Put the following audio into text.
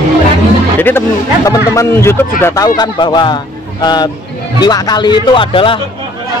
Jadi teman-teman YouTube sudah tahu kan bahwa iwak kali itu adalah.